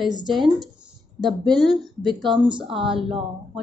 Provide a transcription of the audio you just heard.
President, the bill becomes a law.